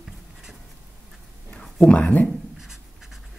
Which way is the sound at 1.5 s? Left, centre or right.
Centre.